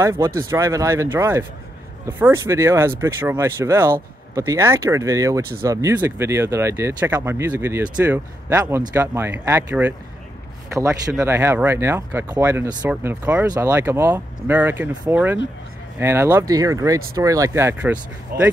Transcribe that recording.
What does Drivin Ivan drive? The first video has a picture of my Chevelle, but the Accurate video, which is a music video that I did, check out my music videos too. That one's got my Accurate collection that I have right now. Got quite an assortment of cars. I like them all, American, foreign, and I love to hear a great story like that, Chris.